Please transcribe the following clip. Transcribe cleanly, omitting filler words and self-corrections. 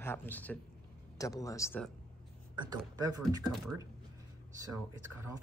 Happens to double as the adult beverage cupboard. So it's got all